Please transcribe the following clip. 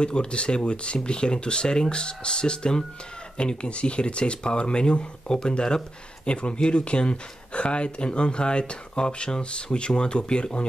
It or disable it. Simply here into settings, system, and you can see here it says power menu. Open that up, and from here you can hide and unhide options which you want to appear on your